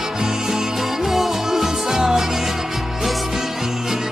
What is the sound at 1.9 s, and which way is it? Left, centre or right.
Music, centre.